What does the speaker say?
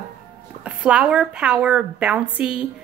Flower Power Bouncy.